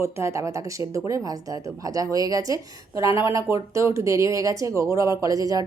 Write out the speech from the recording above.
করতে হয়, তারপর তাকে সেদ্ধ করে ভাজতে হয়। তো ভাজা হয়ে গেছে। তো রান্নাবান্না করতেও একটু দেরি হয়ে গেছে। গোগরও আবার কলেজে যাওয়ার।